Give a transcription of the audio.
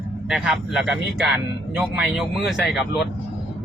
นะครับ แล้วก็มีการยกไม้ยกมือใส่กับรถ